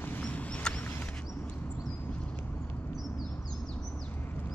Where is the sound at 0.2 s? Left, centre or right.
Left.